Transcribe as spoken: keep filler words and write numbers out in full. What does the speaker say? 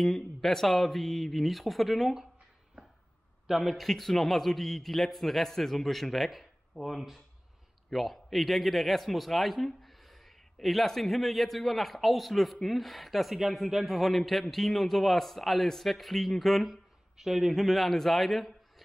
Besser wie, wie Nitroverdünnung. Damit kriegst du nochmal so die, die letzten Reste so ein bisschen weg. Und ja, ich denke, der Rest muss reichen. Ich lasse den Himmel jetzt über Nacht auslüften, dass die ganzen Dämpfe von dem Terpentin und sowas alles wegfliegen können. Stell den Himmel an die Seite.